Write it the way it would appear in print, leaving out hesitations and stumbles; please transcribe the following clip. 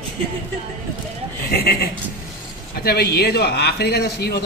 अच्छा भाई, ये जो आखिरी का जो सीन होता।